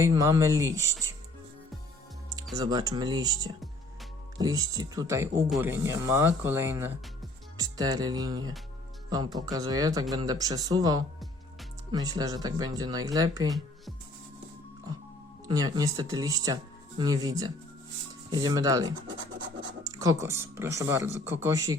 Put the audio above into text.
I mamy liść. Zobaczmy liście. Liści tutaj u góry nie ma. Kolejne cztery linie Wam pokazuję. Tak będę przesuwał. Myślę, że tak będzie najlepiej. O, nie, niestety liścia nie widzę. Jedziemy dalej. Kokos, proszę bardzo. Kokosik.